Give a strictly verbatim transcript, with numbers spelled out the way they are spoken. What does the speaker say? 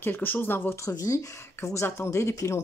Quelque chose dans votre vie que vous attendez depuis longtemps.